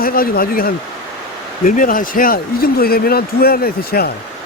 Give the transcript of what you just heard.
해가지고 나중에 한 열매가 한 3알, 이 정도 되면 한 2알에서 3알.